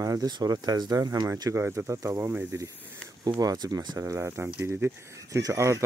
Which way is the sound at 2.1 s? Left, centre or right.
Right.